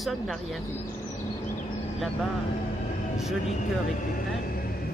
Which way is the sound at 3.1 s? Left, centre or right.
Centre.